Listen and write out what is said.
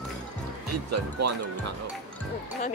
一整罐的午餐肉。那。